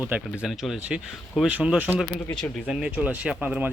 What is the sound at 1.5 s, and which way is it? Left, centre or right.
Speech, right.